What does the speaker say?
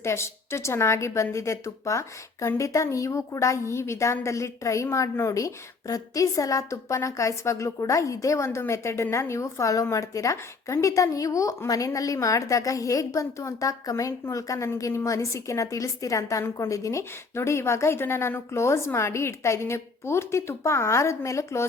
ಅಷ್ಟು ಚೆನ್ನಾಗಿ ಬಂದಿದೆ ತುಪ್ಪ. ಖಂಡಿತ ನೀವು ಕೂಡ ಈ ವಿಧಾನದಲ್ಲಿ ಟ್ರೈ ಮಾಡಿ ನೋಡಿ. ಪ್ರತಿ ಸಲ ತುಪ್ಪನ ಕಾಯಿಸುವಾಗಲೂ ಕೂಡ ಇದೇ ಒಂದು ಮೆಥಡನ್ನು ನೀವು ಫಾಲೋ ಮಾಡ್ತೀರಾ. ಖಂಡಿತ ನೀವು ಮನೆಯಲ್ಲಿ ಮಾಡಿದಾಗ ಹೇಗೆ ಬಂತು ಅಂತ ಕಮೆಂಟ್ ಮೂಲಕ ನನಗೆ ನಿಮ್ಮ ಅನಿಸಿಕೆನ ತಿಳಿಸ್ತೀರಾ ಅಂತ ಅಂದ್ಕೊಂಡಿದ್ದೀನಿ. ನೋಡಿ, ಇವಾಗ ಇದನ್ನು ನಾನು ಕ್ಲೋಸ್ ಮಾಡಿ ಇಡ್ತಾ ಇದ್ದೀನಿ. ಪೂರ್ತಿ ತುಪ್ಪ ಆರಿದ ಮೇಲೆ ಕ್ಲೋಸ್.